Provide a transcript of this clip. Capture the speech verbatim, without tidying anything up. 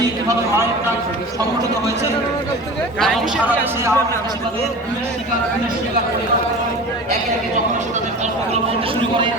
কিভাবে মায়ের ডাক সংগঠিত হয়েছে এবং সারা দেশে আওয়ামী ফ্যাসিবাদের খুনের শিকার খুনের শিকার পরিবারগুলো একে একে যখন এসে তাদের গল্পগুলো বলতে শুরু করে।